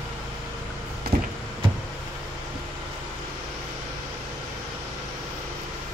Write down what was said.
(no speech)